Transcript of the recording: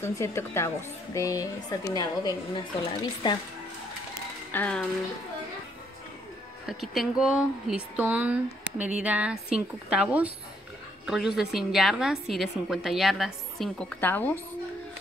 Son 7 octavos de satinado de una sola vista. Aquí tengo listón medida 5 octavos, rollos de 100 yardas y de 50 yardas, 5 octavos.